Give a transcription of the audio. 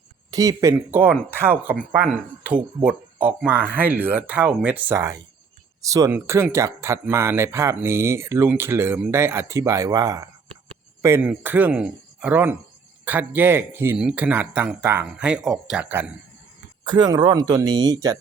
ที่เป็นก้อนเท่ากำปั้นถูกบดออกมาให้เหลือเท่าเม็ดทราย ส่วนเครื่องจักรถัดมาในภาพนี้ลุงเฉลิมได้อธิบายว่า เป็นเครื่องร่อนคัดแยกหินขนาดต่างๆ ให้ออกจากกัน เครื่องร่อนตัวนี้จะ